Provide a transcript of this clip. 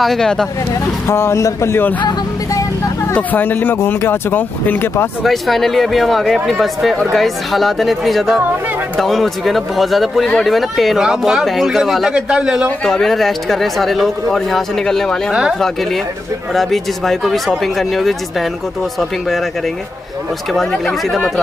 आगे गया था, हाँ अंदर पल्ली वाला। तो फाइनली मैं घूम के आ चुका हूँ इनके पास। तो गाइस फाइनली अभी हम आ गए अपनी बस पे। और गाइस हालात है ना इतनी ज़्यादा डाउन हो चुके हैं ना, बहुत ज़्यादा पूरी बॉडी में ना पेन हो रहा, बहुत भयंकर वाला। तो अभी ना रेस्ट कर रहे हैं सारे लोग और यहाँ से निकलने वाले हैं हम मथुरा के लिए। और अभी जिस भाई को भी शॉपिंग करनी होगी, जिस बहन को, तो वो शॉपिंग वगैरह करेंगे और उसके बाद निकलेंगे सीधा मथुरा।